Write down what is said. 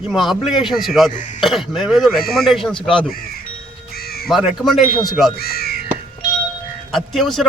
ఈ మా అప్లికేషన్స్ కాదు, మేమేదో రికమెండేషన్స్ కాదు, మా రికమెండేషన్స్ కాదు. అత్యవసర.